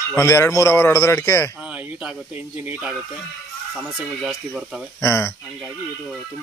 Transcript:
ಒಂದ್ 2-3 ಅವರ್ ಹೊಡೆದ್ರೆ ಅಡಿಕೆ ಹೀಟ್ ಆಗುತ್ತೆ, ಇಂಜಿನ್ ಹೀಟ್ ಆಗುತ್ತೆ, ಸಮಸ್ಯೆಗಳು ಜಾಸ್ತಿ ಬರ್ತವೆ. ಹಂಗಾಗಿ ಇದು ತುಂಬಾ.